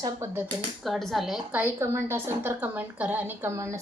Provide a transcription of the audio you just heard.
अशा पद्धतीने कट झालं आहे. काही कमेंट असेल तर कमेंट करा आणि कमेंट.